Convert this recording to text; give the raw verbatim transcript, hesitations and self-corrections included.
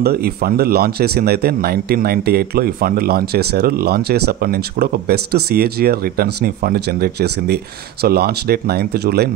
ఈ fund launch చేసింది అయితే నైన్టీన్ నైన్టీ ఎయిట్లో ఈ ఫండ్ లాంచ్ చేశారు. లాంచ్ చేసేప్పటి నుంచి కూడా ఒక బెస్ట్ సిఏజిఆర్ రిటర్న్స్ని ఈ ఫండ్ జనరేట్ చేసింది. So launch date ninth July.